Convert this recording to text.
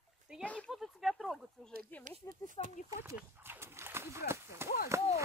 Да я не буду тебя трогать уже, Дим, если ты сам не хочешь играться. О,